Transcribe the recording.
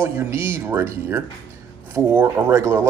You need right here for a regular.